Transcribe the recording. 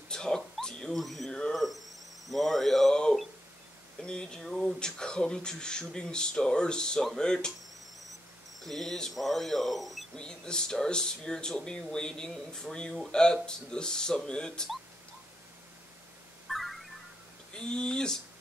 Talk to you here. Mario, I need you to come to Shooting Star Summit. Please, Mario, we the Star Spirits will be waiting for you at the summit. Please.